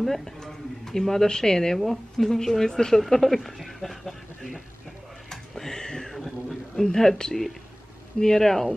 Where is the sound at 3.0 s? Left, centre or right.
Centre.